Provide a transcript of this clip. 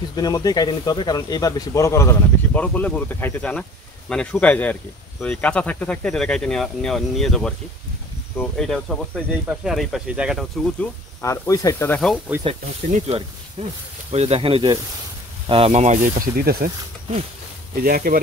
কিছুদিনের মধ্যেই কাইটে নিতে হবে, কারণ এইবার বেশি বড় করা যাবে না। বেশি বড় করলে গরুতে খাইতে চায় না, মানে শুকায় যায় আর কি। তো এই কাঁচা থাকতে থাকতে এটা কাইটে নিয়ে যাবো আর কি। তো এইটা হচ্ছে অবস্থা, এই যে এই পাশে আর এই পাশে এই জায়গাটা হচ্ছে উঁচু, আর ওই সাইডটা দেখাও, ওই সাইডটা হচ্ছে নিচু আর কি। ওই যে দেখেন, ওই যে মামা ওই যে এই পাশে দিতেছে। এই যে একেবারে।